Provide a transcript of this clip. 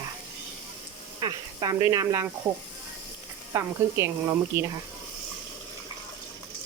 อ่ะ ตามด้วยน้ำล้างครก ตำเครื่องแกงของเราเมื่อกี้นะคะ